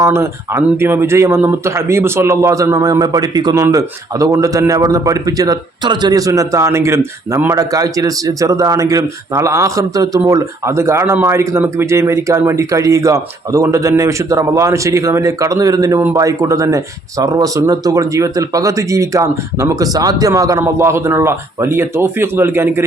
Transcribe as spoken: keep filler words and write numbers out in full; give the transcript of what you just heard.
അന്തിമ വിജയമെന്ന് മുത്ത് ഹബീബ് സല്ലല്ലാഹു അലൈഹി വസല്ലം നമ്മെ പഠിപ്പിക്കുന്നുണ്ട്. അതുകൊണ്ട് തന്നെ അവിടുന്ന് പഠിപ്പിച്ചത് എത്ര ചെറിയ സുന്നത്താണെങ്കിലും, നമ്മുടെ കാഴ്ചയിൽ ചെറുതാണെങ്കിലും, നാളെ ആഖിറത്തെത്തുമ്പോൾ അത് കാരണമായിരിക്കും നമുക്ക് വിജയം വരിക്കാൻ വേണ്ടി കഴിയുക. അതുകൊണ്ട് തന്നെ വിശുദ്ധ റമദാൻ ശരീഫ് നമ്മിലേക്ക് കടന്നു വരുന്നതിന് മുമ്പായിക്കൊണ്ട് തന്നെ സർവ്വ സുന്നത്തുകളും ജീവിതത്തിൽ പകർത്തി ജീവിക്കാൻ നമുക്ക് സാധ്യമാകണം. അള്ളാഹുദിനുള്ള വലിയ തൗഫീഖ് നൽകി അനുഗ്രഹിക്കും.